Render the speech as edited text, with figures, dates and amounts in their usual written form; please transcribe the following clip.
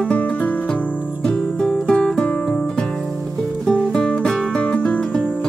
(no speech)